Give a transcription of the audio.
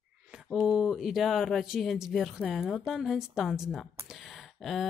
Ու իրա առաջի հենց վերխնայա նոտան հենց տանձն է։